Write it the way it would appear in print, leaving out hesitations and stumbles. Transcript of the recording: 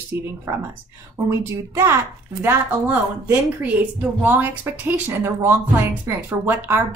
Receiving from us. When we do that, that alone then creates the wrong expectation and the wrong client experience for what our